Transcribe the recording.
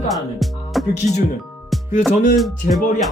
평가하는 그 기준을. 그래서 저는 재벌이.